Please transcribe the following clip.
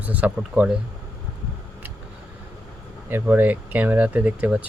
Support করে। এরপরে ক্যামেরাতে দেখতে পাচ্ছি।